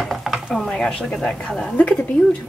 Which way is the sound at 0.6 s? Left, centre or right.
Centre.